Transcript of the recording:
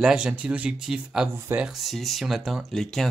Là, j'ai un petit objectif à vous faire, c'est si on atteint les 15